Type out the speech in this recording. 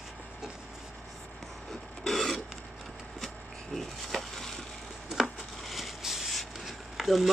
Okay. The